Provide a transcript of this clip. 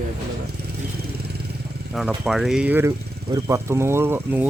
പഴയൊരു 100